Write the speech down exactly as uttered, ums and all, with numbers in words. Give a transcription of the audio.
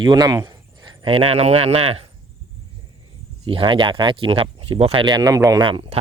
อยู่น้ำ ให้หน้าน้ำงานหน้า สิหาอยากหากินครับสิบ่ใครแล่นน้ำรองน้ำ